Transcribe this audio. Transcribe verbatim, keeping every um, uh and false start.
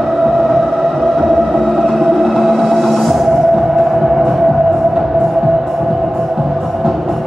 (no speech)